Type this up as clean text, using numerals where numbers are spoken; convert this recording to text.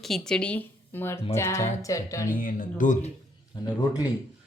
ખીચડી, મરચાં, ચટણી અને દૂધ અને રોટલી.